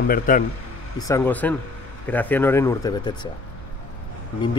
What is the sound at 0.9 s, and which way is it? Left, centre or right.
Speech, centre.